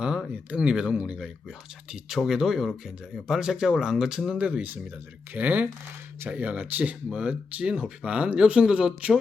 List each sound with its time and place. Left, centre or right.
0.5 s speech: right
4.4 s speech: right
5.3 s speech: right
7.1 s speech: right